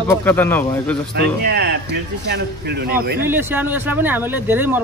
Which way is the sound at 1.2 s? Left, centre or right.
Right.